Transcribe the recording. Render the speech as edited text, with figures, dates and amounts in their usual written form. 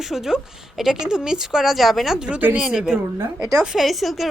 সুযোগ, এটা কিন্তু মিস করা যাবে না, দ্রুত নিয়ে নেবেন। এটাও ফেরি সিল্কের।